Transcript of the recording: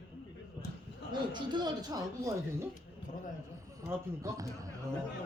아니, 출퇴근할 때 차 안 끌고 다니세요, 형님? 걸어다니죠. 발 아프니까?